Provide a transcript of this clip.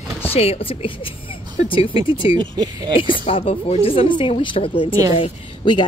Shell for $2.52. It's 5:04. Just understand we struggling today. Yeah. We got